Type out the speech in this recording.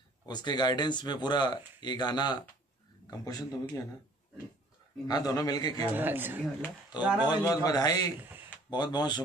उसके गाइडेंस में पूरा ये गाना कंपोजिशन तुम किया ना? हाँ, दोनों मिलके किया है। तो बहुत बहुत बधाई, बहुत बहुत।